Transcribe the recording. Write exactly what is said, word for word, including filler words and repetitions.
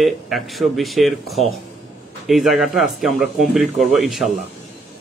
একশো বিশের খ, এই জায়গাটা আজকে আমরা কমপ্লিট করব ইনশাল্লাহ।